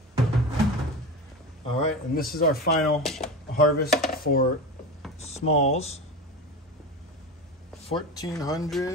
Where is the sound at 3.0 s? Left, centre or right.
Centre.